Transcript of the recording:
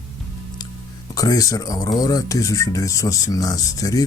Крейсер «Аврора», 1917 рік.